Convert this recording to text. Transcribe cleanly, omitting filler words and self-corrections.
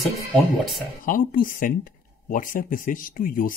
On WhatsApp. How to send WhatsApp message to yourself.